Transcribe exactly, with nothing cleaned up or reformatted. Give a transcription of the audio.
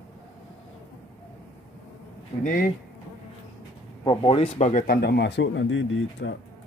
Ini propolis sebagai tanda masuk nanti di.